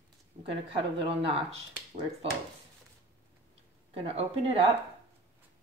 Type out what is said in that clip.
I'm going to cut a little notch where it folds. I'm going to open it up.